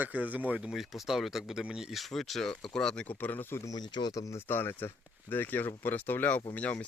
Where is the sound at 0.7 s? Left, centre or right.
Centre.